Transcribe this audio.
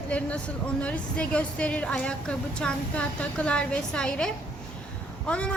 Nasıl onları size gösterir. Ayakkabı, çanta, takılar vesaire. Onun